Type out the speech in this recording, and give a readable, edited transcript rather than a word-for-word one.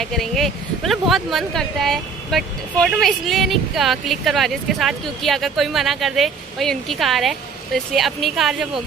करेंगे, मतलब बहुत मन करता है, बट फ़ोटो मैं इसलिए नहीं क्लिक करवा रही इसके साथ क्योंकि अगर कोई मना कर दे वही उनकी कार है, तो इसलिए अपनी कार जब होगी।